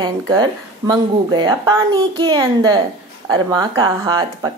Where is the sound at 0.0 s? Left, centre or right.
Centre.